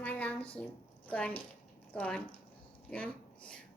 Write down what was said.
มาลองชิมก่อนนะ